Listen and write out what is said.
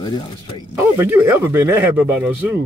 I don't think you ever been that happy about no shoes.